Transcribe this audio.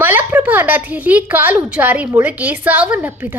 ಮಲಪ್ರಭಾ ನದಿಯಲ್ಲಿ ಕಾಲು ಜಾರಿ ಮುಳುಗಿ ಸಾವನ್ನಪ್ಪಿದ.